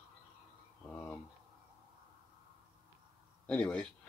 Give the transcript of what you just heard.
Anyways,